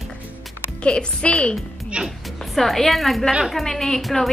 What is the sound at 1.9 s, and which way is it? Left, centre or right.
Speech, right.